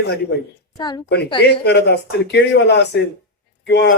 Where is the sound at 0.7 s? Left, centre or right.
Centre.